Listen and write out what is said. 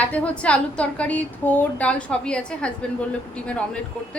রাতে হচ্ছে আলুর তরকারি, থোর, ডাল সবই আছে। হাজবেন্ড বললো একটু ডিমের অমলেট করতে।